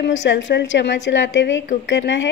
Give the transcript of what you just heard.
मुसलसल चम्मच चलाते हुए कुक करना है।